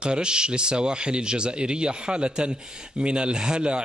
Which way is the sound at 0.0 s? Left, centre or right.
Right.